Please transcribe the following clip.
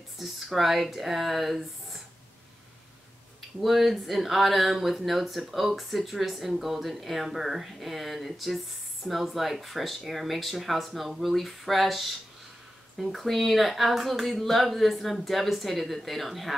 It's described as woods in autumn with notes of oak, citrus, and golden amber, and it just smells like fresh air. Makes your house smell really fresh and clean. I absolutely love this, and I'm devastated that they don't have.